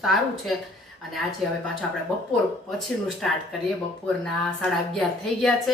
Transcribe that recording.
સારું છે. અને આજે હવે પાછું આપણે બપોર પછીનું સ્ટાર્ટ કરીએ. બપોરના 11:30 થઈ ગયા છે.